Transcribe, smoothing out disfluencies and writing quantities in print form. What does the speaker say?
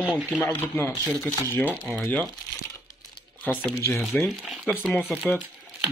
كما عودتنا شركة جيون، ها هي خاصة بالجهازين، نفس المواصفات.